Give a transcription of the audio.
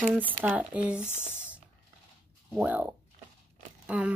Since that is, well,